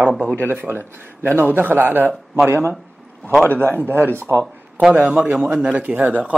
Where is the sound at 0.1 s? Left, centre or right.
Centre.